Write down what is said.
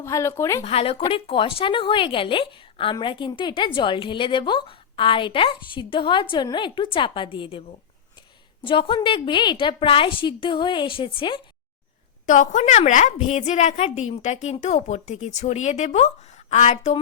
ভালো করে ভালো করে কষানো হয়ে গেলে আমরা কিন্তু এটা জল ঢেলে দেব আর এটা সিদ্ধ হওয়ার জন্য একটু চাপা দিয়ে দেব। যখন দেখবে এটা প্রায় সিদ্ধ হয়ে এসেছে, তখন আমরা ভেজে রাখা ডিমটা কিন্তু ওপর থেকে ছড়িয়ে দেব। আর তোমরা